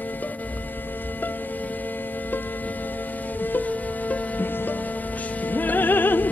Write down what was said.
(no speech)